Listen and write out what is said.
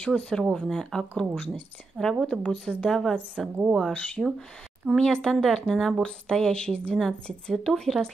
Получилась ровная окружность. Работа будет создаваться гуашью. У меня стандартный набор, состоящий из 12 цветов.